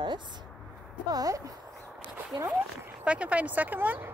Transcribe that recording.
But, you know what? If I can find a second one,